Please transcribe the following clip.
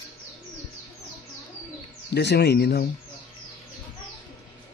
Di siya mo ininaw.